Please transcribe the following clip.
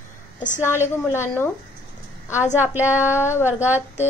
अस्सलाम वालेकुम मुलांनो, आज आपल्या वर्गात.